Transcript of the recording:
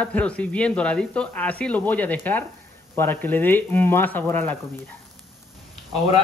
Pero si bien doradito, así lo voy a dejar para que le dé más sabor a la comida. Ahora